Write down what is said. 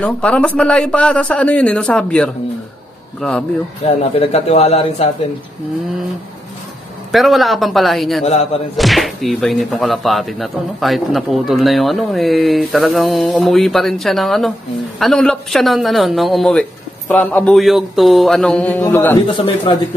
No? Parang mas malayo pa ata sa ano yun eh, no? Sa Javier. Grabe oh. Yan, pinagkatiwala rin sa atin. Pero wala ka pang palahi niyan. Wala pa rin sa Tibay nitong kalapatid na to, no? Kahit naputol na yung ano, eh, talagang umuwi pa rin siya ng ano. Anong lop siya ng ano, nung umuwi? From Abuyog to anong lugar? Dito sa may project.